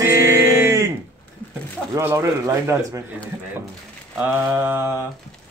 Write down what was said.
We are louder than line dance, man. Man.